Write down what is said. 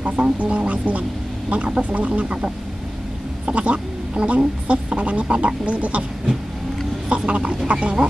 0 hingga Y9 dan output sebanyak 6 output. Setelah siap, kemudian save sebagai maple.bdf. Set sebagai top level.